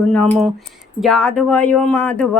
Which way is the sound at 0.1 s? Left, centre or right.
Centre.